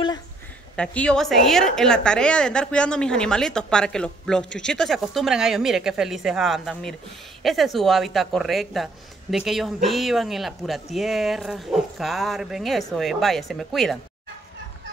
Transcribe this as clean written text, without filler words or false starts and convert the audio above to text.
Aquí yo voy a seguir en la tarea de andar cuidando a mis animalitos para que los chuchitos se acostumbren a ellos. Mire qué felices andan, mire. Ese es su hábitat correcta, de que ellos vivan en la pura tierra, escarben, eso es, vaya, se me cuidan.